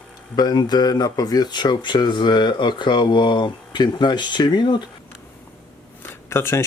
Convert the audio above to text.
Będę napowietrzał przez około 15 minut. Ta część.